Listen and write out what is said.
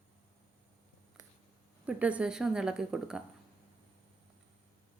ഉപ്പിട്ട ശേഷം ഒന്ന് ഇളക്കി കൊടുക്കാം.